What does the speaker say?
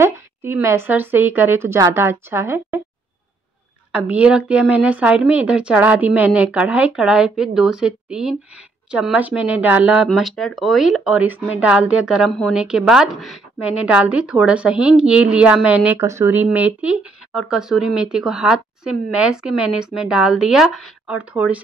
तो ये मैसर से ही करें तो ज़्यादा अच्छा है। अब ये रख दिया मैंने साइड में। इधर चढ़ा दी मैंने कढ़ाई। कढ़ाई पे 2 से 3 चम्मच मैंने डाला मस्टर्ड ऑयल और इसमें डाल दिया। गर्म होने के बाद मैंने डाल दी थोड़ा सा हींग। ये लिया मैंने कसूरी मेथी और कसूरी मेथी को हाथ से मैश के मैंने इसमें डाल दिया और थोड़ी सी।